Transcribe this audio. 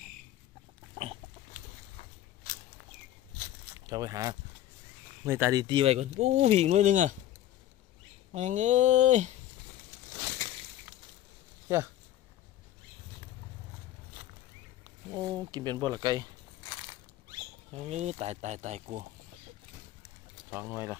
จะไปหาหน่วยตาดีๆ ไว้ก่อน โอ้ อีกหน่วยหนึ่งอะ แม่งเอ้ย เหี้ย โอ้ กินเป็นบ่ละไก่ เอ้ย ตาย ตาย ตายกู สองหน่วยละ